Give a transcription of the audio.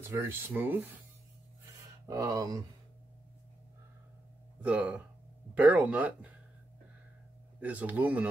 It's very smooth. The barrel nut is aluminum.